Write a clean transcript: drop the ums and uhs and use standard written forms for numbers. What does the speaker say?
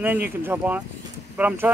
And then you can jump on it. But I'm trying.